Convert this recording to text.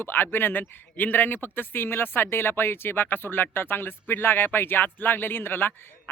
खूप अभिनंदन. इंद्राने फक्त सेमीला साथ द्यायला पाहिजे बकासूरला, चांगलं स्पीड लागायला पाहिजे. आज लागलेलं इंद्राला.